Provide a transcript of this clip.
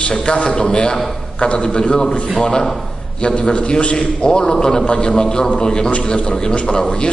Σε κάθε τομέα κατά την περίοδο του χειμώνα για τη βελτίωση όλων των επαγγελματιών πρωτογενούς και δευτερογενούς παραγωγής.